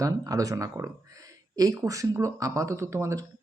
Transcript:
আলোচনা করো। এই কোশ্চেনগুলো আপাতত তোমাদের।